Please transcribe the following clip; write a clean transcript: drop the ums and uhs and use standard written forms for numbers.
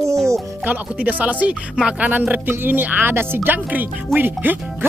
Kalau aku tidak salah sih, makanan reptil ini ada si jangkrik. Wih, guys.